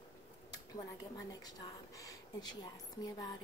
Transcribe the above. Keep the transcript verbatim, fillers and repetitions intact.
When I get my next job and she asks me about